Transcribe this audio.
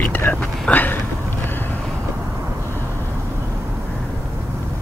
Eat that.